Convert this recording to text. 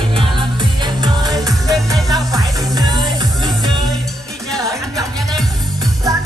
Nhà làm gì em ơi, đêm nay tao phải đi chơi, đi chơi, đi chơi. Anh Trọng nha anh em.